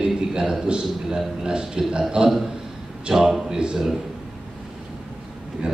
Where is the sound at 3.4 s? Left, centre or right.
Right.